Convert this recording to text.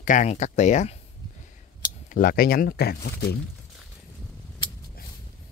Càng cắt tỉa là cái nhánh nó càng phát triển.